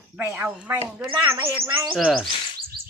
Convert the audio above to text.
ไปเอาไม้อยู่หน้ามาเฮ็ดไหม เออ